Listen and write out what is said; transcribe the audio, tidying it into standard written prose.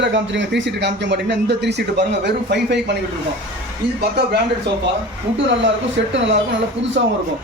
காமிச்சிருங்க, 3 சீட்டு காமிக்க மாட்டீங்கன்னா இந்த 3 சீட்டு பாருங்க, வெறும் 5 5 பண்ணிக்கிட்டு இருக்கோம். இது பக்கா பிராண்டட் சோஃபா. வுட்டும் நல்லா இருக்கும், செட்டும் நல்லா இருக்கும், நல்லா புதுசாகவும் இருக்கும்.